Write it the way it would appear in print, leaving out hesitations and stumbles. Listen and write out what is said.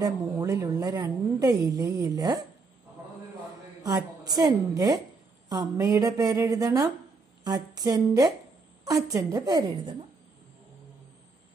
മുകളിലുള്ള രണ്ട് ഇലയിൽ അച്ഛന്റെ അമ്മയുടെ പേരെഴുതണം, അച്ഛന്റെ അച്ഛന്റെ പേരെഴുതണം.